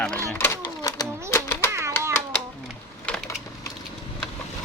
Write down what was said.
อะไรเนี่ย ตูดหนูไม่เห็นหน้าแล้ว